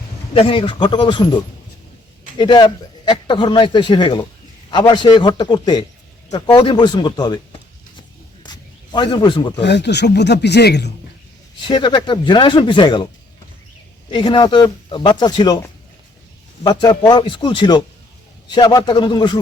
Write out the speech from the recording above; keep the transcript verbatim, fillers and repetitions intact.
দেখেন এই ঘরটা কত সুন্দর, এটা একটা ঘটনায় শেষ হয়ে গেল। আবার সেই ঘরটা করতে তার কতদিন পরিশ্রম করতে হবে, অনেকদিন পরিশ্রম করতে হবে। তাহলে তো সভ্যতা পিছিয়ে গেল। সেটা তো একটা জেনারেশন পিছিয়ে গেল। এইখানে হয়তো বাচ্চা ছিল, বাচ্চা পড়া স্কুল ছিল, সে আবার তাকে নতুন করে শুরু।